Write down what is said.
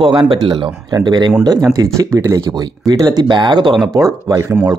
പോകാൻ പറ്റില്ലല്ലോ. രണ്ടുപേരെയും കൊണ്ട് ഞാൻ തിരിച്ച് വീട്ടിലേക്ക് പോയി. വീട്ടിലെത്തി ബാഗ് തുറന്നപ്പോൾ വൈഫിനും മോൾക്കും